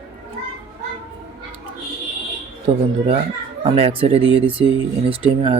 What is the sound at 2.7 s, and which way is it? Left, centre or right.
Speech, right.